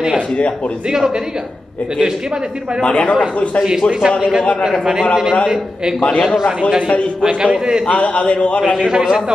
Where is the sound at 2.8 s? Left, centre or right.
Left.